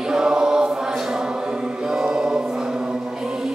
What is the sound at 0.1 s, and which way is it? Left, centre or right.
Chant, centre.